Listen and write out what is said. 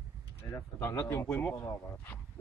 Et là, Attends, là, t'es un point mort.